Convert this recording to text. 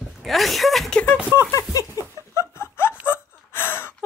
Good boy.